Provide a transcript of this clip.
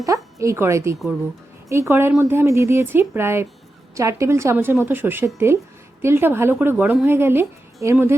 এই কড়াইতেই করব। এই কড়াইয়ের মধ্যে আমি দিয়ে দিয়েছি প্রায় 4 টেবিল চামচের মতো সর্ষের তেল। তেলটা ভালো করে গরম হয়ে গেলে এর মধ্যে